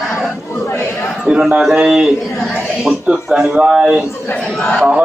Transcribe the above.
திருநகை முத்துக்கனிவாய்.